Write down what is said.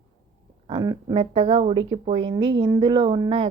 మెత్తగా ఉడికిపోయింది. ఇందులో ఉన్న.